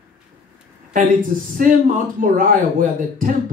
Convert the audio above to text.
And it's the same Mount Moriah where the temple